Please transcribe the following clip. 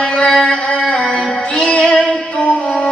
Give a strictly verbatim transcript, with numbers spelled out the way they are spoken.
لآتية.